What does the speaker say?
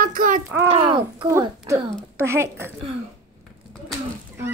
God. Oh, God. What the heck? Oh.